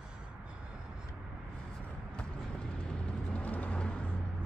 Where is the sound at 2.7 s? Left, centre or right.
Centre.